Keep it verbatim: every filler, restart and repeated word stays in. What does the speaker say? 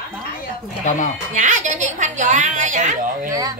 Cơm không? Nhã cho chị Thanh giò ăn đi Nhã.